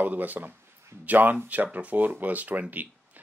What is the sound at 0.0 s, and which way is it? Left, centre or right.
Speech, right.